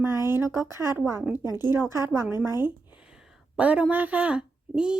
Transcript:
ไหม แล้วก็คาดหวังอย่างที่เราคาดหวังไว้ไหม เปิดออกมาค่ะ นี่